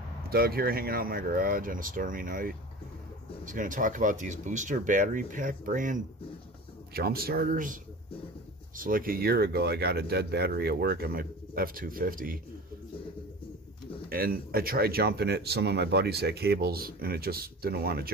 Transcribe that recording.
Doug here hanging out in my garage on a stormy night. I was going to talk about these Booster Battery Pack brand jump starters. So like a year ago, I got a dead battery at work on my F-250. And I tried jumping it. Some of my buddies had cables and it just didn't want to jump.